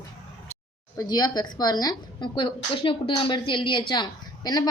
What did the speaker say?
இப்போ G of X பாருங்கள். கொஸ்டினை கொடுத்து நம்ம எடுத்து எழுதியாச்சா? இப்போ என்ன?